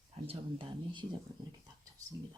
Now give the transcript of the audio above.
반 접은 다음에 시접을 이렇게 딱 접습니다.